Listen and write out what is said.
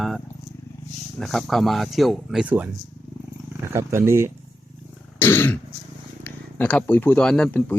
นะครับ เข้ามาเที่ยวในสวน นะครับ ตอนนี้ นะครับ ปุ๋ยภูตอนนั้นเป็นปุ๋ย